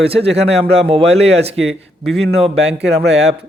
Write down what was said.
রয়েছে, যেখানে আমরা মোবাইলেই আজকে বিভিন্ন ব্যাংকের আমরা অ্যাপ।